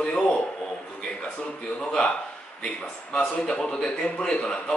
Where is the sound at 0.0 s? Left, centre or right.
Centre.